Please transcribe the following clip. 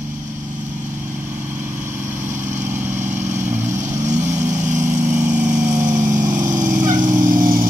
(no speech)